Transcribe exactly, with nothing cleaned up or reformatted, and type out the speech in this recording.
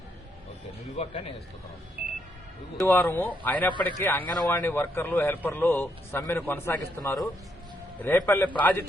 Okay, నువ్వు ఇవ్వక నేను ఇస్తున్నాను. వారము అయినప్పటికీ అంగన్వాడీ వర్కర్లు, హెల్పర్లు సమ్మెను కొనసాగిస్తున్నారు. రేపల్లె ప్రాజెక్టు.